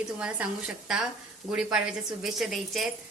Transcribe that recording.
तुम्हाला सांगू शकता, गुढीपाडव्याच्या शुभेच्छा द्यायच्या आहेत.